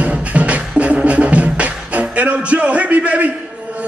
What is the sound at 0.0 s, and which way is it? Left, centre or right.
Music, right.